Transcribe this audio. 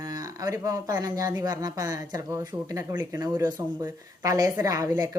അവരിപ്പോൾ 15-ാം തീയതി പറഞ്ഞാൽ ചിലപ്പോൾ ഷൂട്ടിനൊക്കെ വിളിക്കണ ഒരു ദിവസം മുമ്പ് തലേദിവസം രാവിലെയൊക്കെ.